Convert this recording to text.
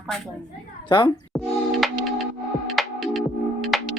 ચમ?